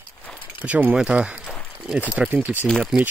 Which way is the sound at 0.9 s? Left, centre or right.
Centre.